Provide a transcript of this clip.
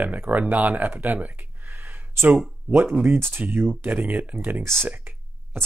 Or a non-epidemic. So what leads to you getting it and getting sick? That's